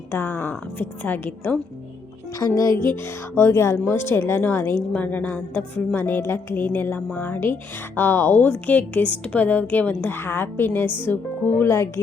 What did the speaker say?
ಅಂತ ಫಿಕ್ಸ್ ಆಗಿತ್ತು. ಹಾಗಾಗಿ ಅವ್ರಿಗೆ ಆಲ್ಮೋಸ್ಟ್ ಎಲ್ಲನೂ ಅರೇಂಜ್ ಮಾಡೋಣ ಅಂತ ಫುಲ್ ಮನೆಯೆಲ್ಲ ಕ್ಲೀನೆಲ್ಲ ಮಾಡಿ, ಅವ್ರಿಗೆ ಗೆಸ್ಟ್ ಬರೋರಿಗೆ ಒಂದು ಹ್ಯಾಪಿನೆಸ್ಸು, ಕೂಲಾಗಿ.